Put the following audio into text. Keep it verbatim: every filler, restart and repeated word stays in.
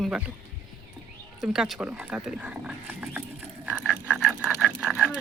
তুমি বাটো, তুমি কাজ করো তাড়াতাড়ি।